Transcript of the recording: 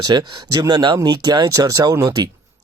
છે, જેમના નામની ક્યાંય ચર્ચાઓ નહોતી.